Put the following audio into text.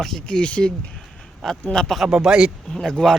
Makikisig at napakababait na gwardiya.